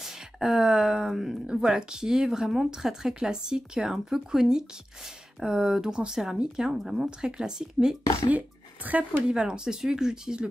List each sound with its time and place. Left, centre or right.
0.0 s speech: centre
8.3 s speech: right
9.3 s speech: centre